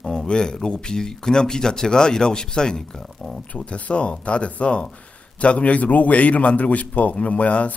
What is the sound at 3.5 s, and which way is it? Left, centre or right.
A man's voice, left.